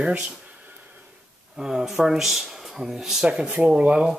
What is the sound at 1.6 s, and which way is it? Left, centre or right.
Speech, centre.